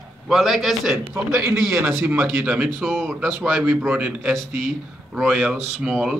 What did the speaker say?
Well, like I said, foog nga indi yeena si mag yi tamit, so that's why we brought in ST, Royal, Small.